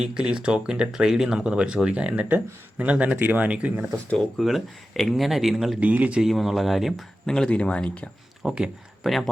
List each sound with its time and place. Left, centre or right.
0.0 s speech: centre
3.9 s speech: centre
4.4 s speech: centre
7.3 s speech: centre
8.4 s speech: centre
9.0 s speech: centre